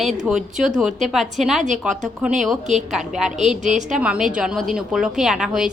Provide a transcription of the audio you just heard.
ধৈর্য ধরতে পারছে না যে কতক্ষণে ও কেক কাটবে। আর এই ড্রেসটা মামের জন্মদিন উপলক্ষেই আনা হয়েছে।